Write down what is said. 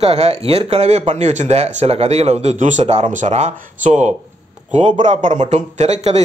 ஏற்கனவே பண்ணி வச்சிருந்த சில கதைகளை வந்து தூசட்ட ஆரம்பிச்சாராம். ஸோ கோப்ரா படம் மட்டும் திரைக்கதை.